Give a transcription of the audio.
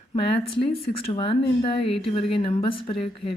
ಮ್ಯಾಥ್ಸ್ಲಿ 61ಇಂದ 80ವರೆಗೆ numbers ಬರೆಯೋಕ್ಕೆ.